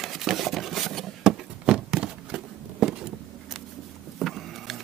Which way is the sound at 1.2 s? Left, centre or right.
Centre.